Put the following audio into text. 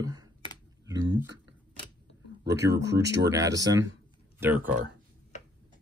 Luke. Rookie recruits Jordan Addison. Derek Carr.